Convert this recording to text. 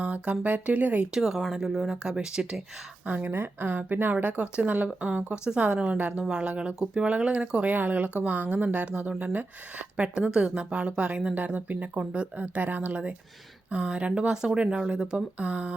Comparatively rate കുറവാണ് ലുലുവിനൊക്കെ അപേക്ഷിച്ചിട്ട്. അങ്ങനെ പിന്നെ അവിടെ കുറച്ച് നല്ല കുറച്ച് സാധനങ്ങളുണ്ടായിരുന്നു. വളകൾ, കുപ്പി വളകൾ ഇങ്ങനെ കുറേ ആളുകളൊക്കെ വാങ്ങുന്നുണ്ടായിരുന്നു. അതുകൊണ്ട് തന്നെ പെട്ടെന്ന് തീർന്നു. അപ്പോൾ ആൾ പറയുന്നുണ്ടായിരുന്നു പിന്നെ കൊണ്ട് തരാമെന്നുള്ളത്. 2 മാസം കൂടി ഉണ്ടാവുള്ളൂ. ഇതിപ്പം.